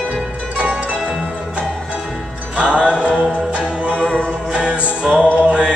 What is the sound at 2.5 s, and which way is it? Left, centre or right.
Music, right.